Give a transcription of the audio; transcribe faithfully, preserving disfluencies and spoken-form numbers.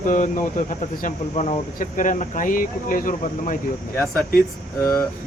नव्हतं खताचं सॅम्पल बनावट, शेतकऱ्यांना काही कुठल्याही स्वरूपातलं माहिती होत नाही. यासाठीच अ,